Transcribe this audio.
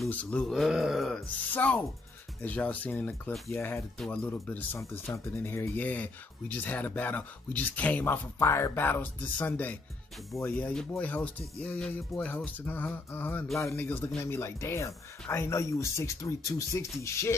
Salute, salute. So, as y'all seen in the clip, yeah, I had to throw a little bit of something, something in here. Yeah, we just had a battle. We just came off of Fire Battles this Sunday. Your boy, yeah, your boy hosted. Yeah, your boy hosted. And a lot of niggas looking at me like, damn, I ain't know you was 6'3", 260. Shit.